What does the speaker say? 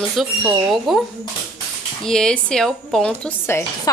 O fogo. E esse é o ponto certo.